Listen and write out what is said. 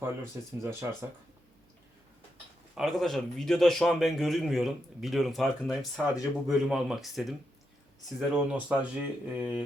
Hoparlör sesimizi açarsak. Arkadaşlar, videoda şu an ben görünmüyorum. Biliyorum, farkındayım. Sadece bu bölümü almak istedim. Sizlere o nostalji